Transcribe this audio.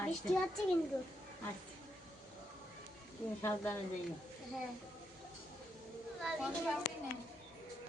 বৃষ্টি হচ্ছে কিন্তু। আচ্ছা, তুমি সাবধানে যাইও। হ্যাঁ।